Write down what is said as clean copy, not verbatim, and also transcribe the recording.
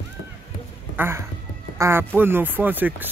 Ah, pour nos enfants, c'est.